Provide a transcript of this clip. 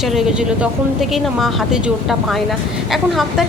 হয়ে গেছিলো, তখন থেকেই না মা হাতে জোরটা পায় না। এখন হাতটা।